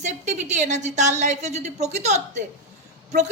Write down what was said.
Receptivity energy তার লাইফে যদি প্রকৃত অর্থে।